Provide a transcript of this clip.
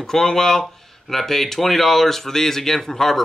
Cornwell, and I paid $20 for these again from Harbor.